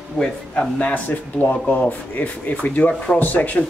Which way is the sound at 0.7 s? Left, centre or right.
Left.